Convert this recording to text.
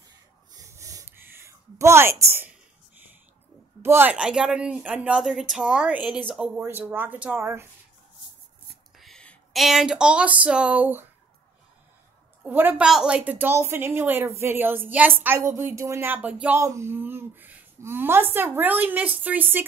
But I got another guitar. It is a Warriors of Rock guitar. And also, what about, like, the Dolphin Emulator videos? Yes, I will be doing that, but y'all must have really missed 360.